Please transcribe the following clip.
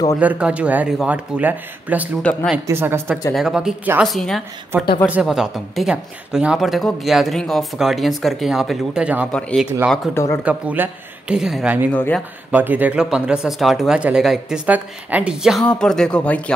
का जो है रिवार्ड पूल है, प्लस लूट अपना 31 अगस्त तक चलेगा। बाकी क्या सीन है फटाफट से बताता हूँ, ठीक है। तो यहाँ पर देखो gathering of guardians करके यहाँ पे लूट है, जहाँ पर $1 लाख का पूल है, ठीक है, राइमिंग हो गया। बाकी देख लो 15 से स्टार्ट हुआ है, चलेगा 31 तक। एंड यहाँ पर देखो भाई क्या